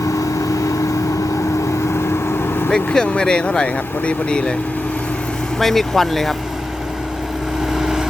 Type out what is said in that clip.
เร่งเครื่องไม่แรงเท่าไหร่ครับ พอดีพอดีเลย ไม่มีควันเลยครับ